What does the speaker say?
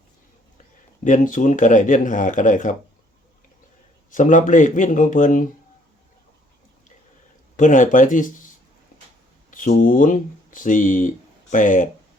เด่น0ก็ได้เด่น5ก็ได้ครับ สำหรับเลขวิ่นของเพิ่น เพิ่นให้ไปที่ 0 4 8